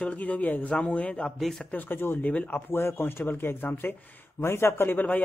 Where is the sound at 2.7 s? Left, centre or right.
Left.